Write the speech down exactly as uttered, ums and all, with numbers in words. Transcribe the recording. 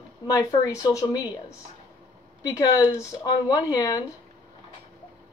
My furry social medias. Because on one hand,